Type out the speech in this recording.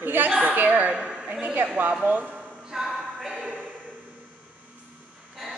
He got scared. I think it wobbled. Right here.